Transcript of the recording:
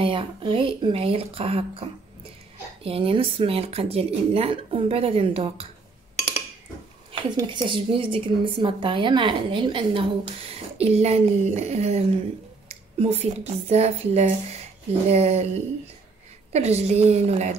غير معلقه هكا، يعني نص معلقه ديال الإلان، ومن بعد غادي ندوق، حيت ما كتعجبنيش ديك النسمه الطاغية، مع العلم انه إلان مفيد بزاف للرجلين والعظام.